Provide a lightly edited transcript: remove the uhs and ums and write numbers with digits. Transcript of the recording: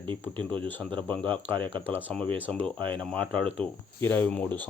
పుట్టినరోజు సందర్భంగా కార్యకర్తల సమావేశంలో ఆయన మాట్లాడుతూ 23.